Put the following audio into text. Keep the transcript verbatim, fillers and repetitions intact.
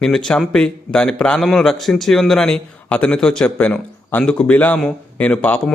నిన్ను చంపి దాని ప్రాణమును రక్షించియుందునని అతనితో చెప్పెను. అందుకు బిలాము, నేను పాపము.